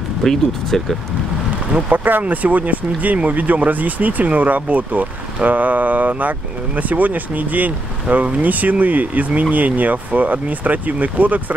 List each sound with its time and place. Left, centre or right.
0.2 s speech: centre
1.9 s speech: right